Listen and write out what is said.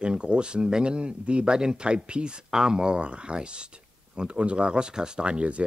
in großen Mengen, die bei den Taipis Amor heißt und unserer Rosskastanie sehr